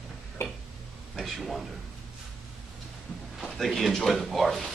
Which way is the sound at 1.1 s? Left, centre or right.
Centre.